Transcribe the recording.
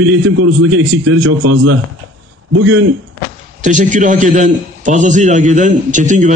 Milli Eğitim konusundaki eksikleri çok fazla. Bugün teşekkürü hak eden, fazlasıyla hak eden Çetin Güven.